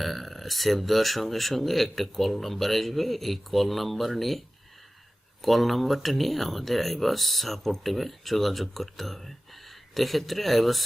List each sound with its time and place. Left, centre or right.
0.0 s speech: centre